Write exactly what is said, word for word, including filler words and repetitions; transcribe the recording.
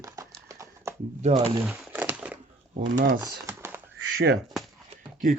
Далі у нас ще кілька.